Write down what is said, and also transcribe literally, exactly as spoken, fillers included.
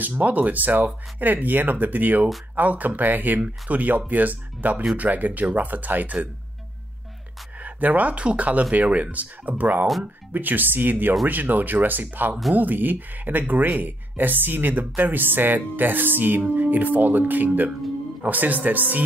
Model itself, and at the end of the video, I'll compare him to the obvious W Dragon Giraffatitan. There are two color variants, a brown, which you see in the original Jurassic Park movie, and a grey, as seen in the very sad death scene in Fallen Kingdom. Now, since that scene